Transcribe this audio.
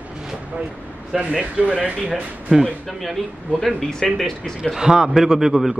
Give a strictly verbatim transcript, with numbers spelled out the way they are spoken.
भाई। Sir next जो variety है वो एकदम यानी बोलते हैं डिसेंट टेस्ट किसी कस्टमर। हाँ बिल्कुल बिल्कुल बिल्कुल।